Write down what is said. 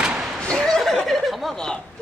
球が。